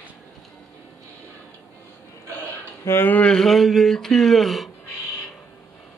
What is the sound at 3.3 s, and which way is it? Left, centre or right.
Speech, centre.